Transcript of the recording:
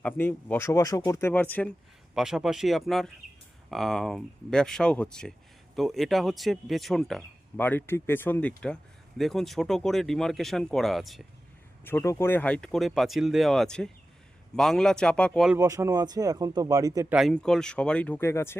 আপনি বসবাসও করতে পারছেন, পাশাপাশি আপনার ব্যবসাও হচ্ছে। তো এটা হচ্ছে পেছনটা, বাড়ির ঠিক পেছন দিকটা। দেখুন ছোট করে ডিমার্কেশন করা আছে, ছোট করে হাইট করে পাঁচিল দেওয়া আছে, বাংলা চাপা কল বসানো আছে। এখন তো বাড়িতে টাইম কল সবারই ঢুকে গেছে।